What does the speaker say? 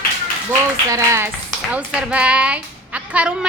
બહુ સરસ. અવસરભાઈ, આખા રૂમમાં.